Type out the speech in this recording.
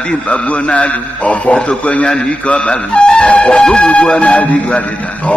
Dimkpa gbuo n'agụ. Etokwenya na ike ọkpara ogwugwu na-adịghị adịda.